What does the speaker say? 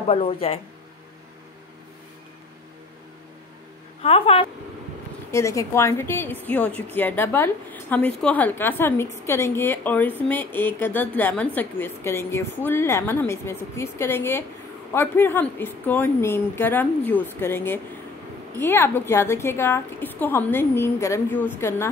Double हो जाए। Half hour ये देखें क्वांटिटी इसकी हो चुकी है डबल। हम इसको हल्का सा मिक्स करेंगे और इसमें एक अदद लेमन स्क्वीज़ करेंगे। फुल लेमन हम इसमें स्क्वीज़ करेंगे और फिर हम इसको नीम गरम यूज़ करेंगे। ये आप लोग याद रखिएगा कि इसको हमने नीम गरम यूज़ करना।